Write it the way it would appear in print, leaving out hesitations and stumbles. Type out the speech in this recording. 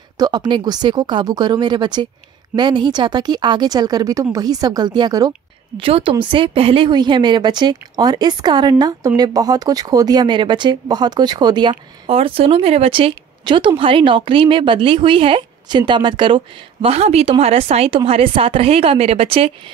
तो अपने गुस्से को काबू करो मेरे बच्चे। मैं नहीं चाहता कि आगे चलकर भी तुम वही सब गलतियां करो जो तुमसे पहले हुई हैं मेरे बच्चे, और इस कारण ना तुमने बहुत कुछ खो दिया मेरे बच्चे, बहुत कुछ खो दिया। और सुनो मेरे बच्चे, जो तुम्हारी नौकरी में बदली हुई है चिंता मत करो, वहाँ भी तुम्हारा साईं तुम्हारे साथ रहेगा मेरे बच्चे।